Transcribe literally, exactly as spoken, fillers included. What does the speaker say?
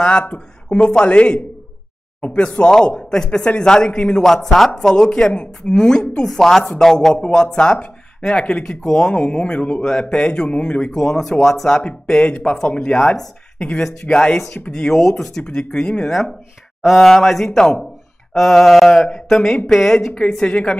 Como eu falei, o pessoal está especializado em crime no WhatsApp, falou que é muito fácil dar o golpe no WhatsApp, né? Aquele que clona o número, é, pede o número e clona seu WhatsApp, pede para familiares. Tem que investigar esse tipo de outros tipos de crime, né? Ah, mas então, ah, também pede que seja encaminhado.